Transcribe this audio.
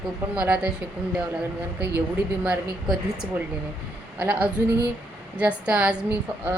तो पण मला आता शेकून द्यावं लागेल, कारण का एवढी बिमार मी कधीच पडली नाही. मला अजूनही जास्त आज मी.